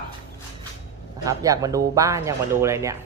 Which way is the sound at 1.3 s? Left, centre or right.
Centre.